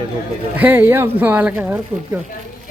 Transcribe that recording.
Hey, yam wala ka har kukyo.